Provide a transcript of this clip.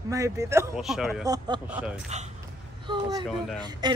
Might be the We'll show you. We'll show you what's going down. And